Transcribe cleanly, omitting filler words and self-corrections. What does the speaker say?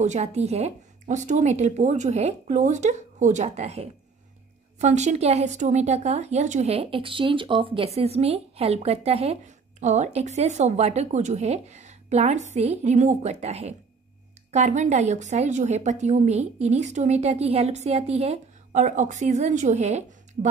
हो जाती है और स्टोमेटल पोर जो है क्लोज्ड हो जाता है। फंक्शन क्या है स्टोमेटा का? यह जो है exchange of gases में हेल्प करता है और access of water को जो है प्लांट से रिमूव करता है। कार्बन डाइऑक्साइड जो है पत्तियों में इन्हीं स्टोमेटा की हेल्प से आती है और ऑक्सीजन जो है।